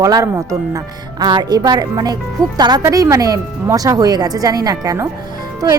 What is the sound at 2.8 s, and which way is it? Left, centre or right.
Speech, right.